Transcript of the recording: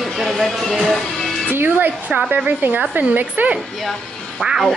Got a red tomato. Do you chop everything up and mix it? Yeah. Wow. And